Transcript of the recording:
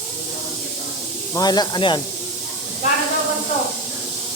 Mga ilan, ano yan? Kano daw ganito?